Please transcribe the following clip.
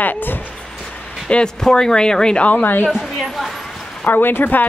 It's pouring rain. It rained all night. Our winter